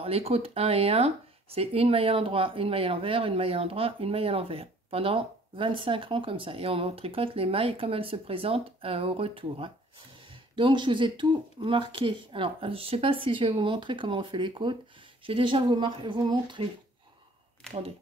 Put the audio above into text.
Les côtes 1 et 1, c'est une maille à l'endroit, une maille à l'envers, une maille à l'endroit, une maille à l'envers. Pendant 25 rangs comme ça. Et on tricote les mailles comme elles se présentent au retour. Hein. Donc, je vous ai tout marqué. Alors, je ne sais pas si je vais vous montrer comment on fait les côtes. Je vais déjà vous montrer. Attendez.